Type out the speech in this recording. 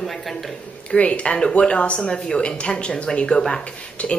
My country. Great. And what are some of your intentions when you go back to